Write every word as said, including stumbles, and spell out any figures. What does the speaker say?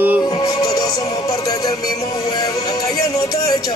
Todos somos parte del mismo juego. La calle no está hecha.